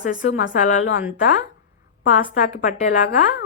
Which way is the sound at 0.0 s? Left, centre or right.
Left.